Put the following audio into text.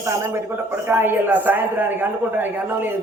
అన్నం పెట్టుకుంటే కొడక ఇలా సాయంత్రానికి వండుకుంటానికి అన్నం లేదు.